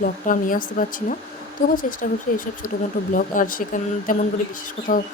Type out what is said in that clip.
ব্লগটাও নিয়ে আসতে পারছি না, তবুও চেষ্টা করছি এইসব ছোটো মোটো ব্লগ। আর সেখানে তেমন করে বিশেষ কোথাও।